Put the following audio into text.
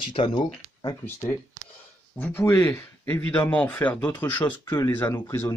Petit anneau incrusté. Vous pouvez évidemment faire d'autres choses que les anneaux prisonniers.